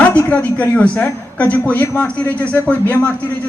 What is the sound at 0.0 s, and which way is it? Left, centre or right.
A woman's voice, centre.